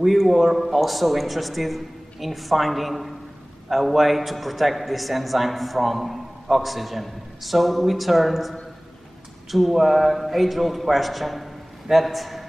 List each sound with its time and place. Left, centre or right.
0.0 s a man's voice: centre